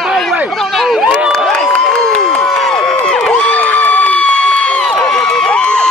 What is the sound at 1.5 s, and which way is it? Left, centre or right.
Crowd, centre.